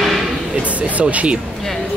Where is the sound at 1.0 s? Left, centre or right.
Right.